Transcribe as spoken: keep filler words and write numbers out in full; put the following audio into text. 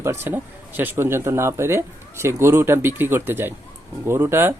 পারছে না। শেষ পর্যন্ত না পেরে সে গরুটা বিক্রি করতে যায়। গরুটা।